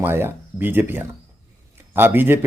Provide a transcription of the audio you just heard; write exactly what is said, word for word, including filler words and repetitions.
B J പിയാണ്. ആ B J P.